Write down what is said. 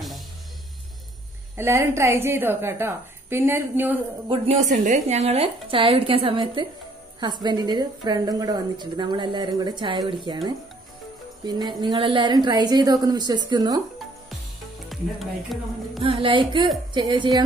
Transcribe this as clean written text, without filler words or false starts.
എല്ലാരും ട്രൈ ചെയ്ത് നോക്കാം കേട്ടോ. പിന്നെ ഗുഡ് ന്യൂസ് ഉണ്ട്. ഞങ്ങള് ചായ കുടിക്കാൻ സമയത്ത് ഹസ്ബൻഡിന്റെ ഒരു ഫ്രണ്ടും കൂടെ വന്നിട്ടുണ്ട്. നമ്മളെല്ലാരും കൂടെ ചായ കുടിക്കുകയാണ്. പിന്നെ നിങ്ങളെല്ലാരും ട്രൈ ചെയ്ത് നോക്കുന്നു വിശ്വസിക്കുന്നു. ലൈക്ക് ചെയ്യണം.